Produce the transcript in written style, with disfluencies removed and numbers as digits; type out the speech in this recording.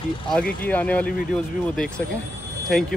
कि आगे की आने वाली वीडियोज़ भी वो देख सकें। Thank you.